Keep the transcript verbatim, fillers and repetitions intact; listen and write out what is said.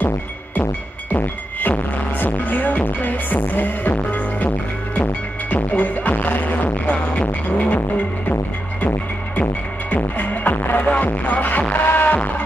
You go to new places with I don't know who, and I don't know how.